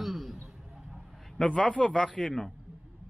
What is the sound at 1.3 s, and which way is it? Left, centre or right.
Speech, centre.